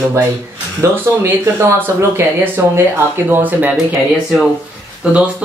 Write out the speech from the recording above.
Mobile. दोस्तों उम्मीद करता हूँ आप सब लोग खैरियत से होंगे, आपकी दुआओं से मैं भी खैरियत से हूँ। तो दोस्तों।